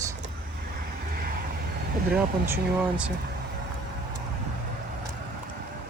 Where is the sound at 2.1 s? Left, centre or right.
Centre.